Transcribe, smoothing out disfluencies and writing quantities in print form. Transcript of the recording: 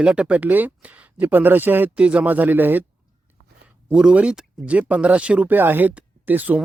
पहिल्या टप्प्यातले जे 1500 आहेत ते जमा झालेले आहेत. उर्वरित जे 1500 रुपये आहेत ते सोमवार.